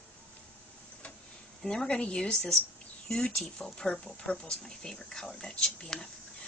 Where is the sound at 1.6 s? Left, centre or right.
Centre.